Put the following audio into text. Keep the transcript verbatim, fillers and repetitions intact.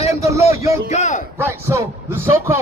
I am the Lord your God. Right, so the so-called